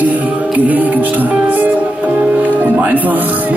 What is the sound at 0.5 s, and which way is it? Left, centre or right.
Music, right.